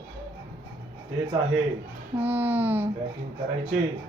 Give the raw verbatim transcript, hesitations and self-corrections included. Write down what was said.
तेच आहे. हम्म. पॅकिंग करायचे.